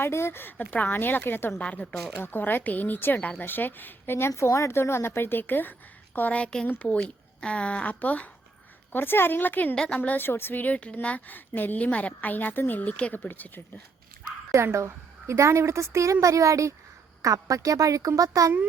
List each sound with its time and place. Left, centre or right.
0.0 s a woman's voice: left
0.6 s a woman's voice: left
1.5 s a woman's voice: centre
2.2 s a woman's voice: left
4.3 s a woman's voice: left
8.9 s a woman's voice: left
9.7 s a woman's voice: centre
10.0 s a woman's voice: left
14.5 s a woman's voice: right
17.2 s a woman's voice: right